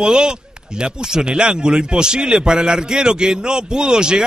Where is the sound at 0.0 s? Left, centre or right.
Right.